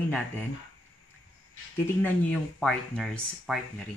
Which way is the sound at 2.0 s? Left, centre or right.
Centre.